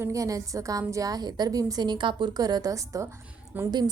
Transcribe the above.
घेण्याचं काम जे आहे तर भीमसेनी कापूर करत असतं. मग.